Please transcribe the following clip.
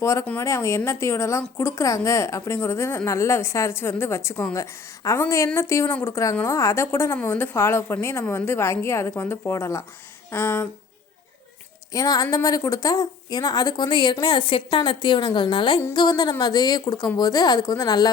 போகிறதுக்கு முன்னாடி அவங்க என்ன தீவனம்லாம் கொடுக்குறாங்க அப்படிங்கிறது நல்லா விசாரித்து வந்து வச்சுக்கோங்க. அவங்க என்ன தீவனம் கொடுக்குறாங்களோ அதை கூட நம்ம வந்து ஃபாலோ பண்ணி நம்ம வந்து வாங்கி அதுக்கு வந்து போடலாம். ஏன்னா அந்த மாதிரி கொடுத்தா, ஏன்னா அதுக்கு வந்து ஏற்கனவே அது செட்டான தீவனங்கள்னால இங்கே வந்து நம்ம அதையே கொடுக்கும்போது அதுக்கு வந்து நல்லா.